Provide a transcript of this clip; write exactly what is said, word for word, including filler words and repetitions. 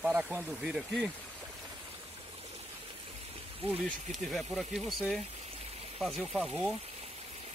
Para quando vir aqui, o lixo que tiver por aqui, você fazer o favor.